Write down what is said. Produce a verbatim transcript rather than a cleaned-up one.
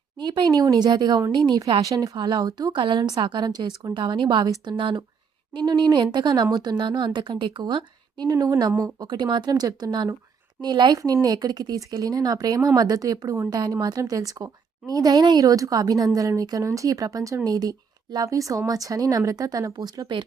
నీపై నీవు నిజాయితీగా ఉండి నీ ప్యాషన్ని ఫాలో అవుతూ కలలను సాకారం చేసుకుంటావని భావిస్తున్నాను. నిన్ను నేను ఎంతగా నమ్ముతున్నానో అంతకంటే ఎక్కువ నిన్ను నువ్వు నమ్ము. ఒకటి మాత్రం చెప్తున్నాను, నీ లైఫ్ నిన్ను ఎక్కడికి తీసుకెళ్ళినా నా ప్రేమ, మద్దతు ఎప్పుడు ఉంటాయని మాత్రం తెలుసుకో. నీదైన ఈ రోజుకు అభినందనలు. ఇక నుంచి ఈ ప్రపంచం నీది. Love you so much అని నమ్రత తన పోస్ట్లో పేర్కొంది.